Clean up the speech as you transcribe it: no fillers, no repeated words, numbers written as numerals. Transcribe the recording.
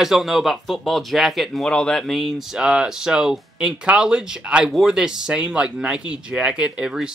Guys don't know about football jacket and what all that means. So in college, I wore this same like Nike jacket every